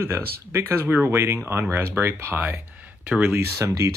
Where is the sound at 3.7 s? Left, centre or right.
Right.